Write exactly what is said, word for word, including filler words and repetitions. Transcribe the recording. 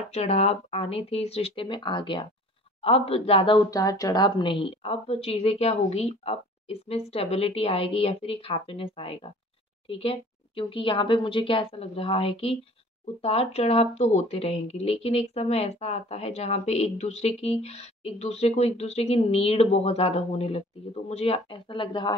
चढ़ाव आने थे इस रिश्ते में आ गया, अब ज़्यादा उतार चढ़ाव नहीं, अब चीज़ें क्या होगी, अब इसमें स्टेबिलिटी आएगी या फिर एक हैप्पीनेस आएगा, ठीक है। क्योंकि यहाँ पे मुझे क्या ऐसा लग रहा है कि उतार चढ़ाव तो होते रहेंगे, लेकिन एक समय ऐसा आता है जहाँ पे एक दूसरे की एक दूसरे को एक दूसरे की नीड बहुत ज़्यादा होने लगती है। तो मुझे ऐसा लग रहा।